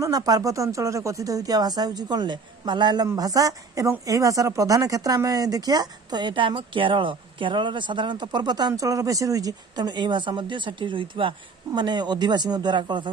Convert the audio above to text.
ନା ପାର୍ବତ୍ୟ ଅଞ୍ଚଳରେ କଥିତ ହେଉଥିବା ଭାଷା ହେଉଛି କ'ଣ ମାଲାୟାଲମ ଭାଷା। ଏବଂ ଏହି ଭାଷାର ପ୍ରଧାନ କ୍ଷେତ୍ର ଆମେ ଦେଖିବା ତ ଏଇଟା ଆମ କେରଳ। କେରଳରେ ସାଧାରଣତଃ ପର୍ବତ ଅଞ୍ଚଳରେ ବେଶୀ ରହିଛି, ତେଣୁ ଏହି ଭାଷା ମଧ୍ୟ ସେଠି ରହିଥିବା ମାନେ ଅଧିବାସୀଙ୍କ ଦ୍ୱାରା।